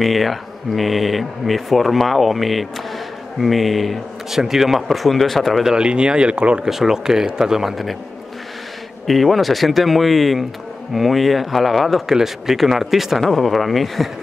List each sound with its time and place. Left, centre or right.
0.0 s speech: centre
5.6 s speech: centre
6.6 s speech: centre
9.0 s speech: centre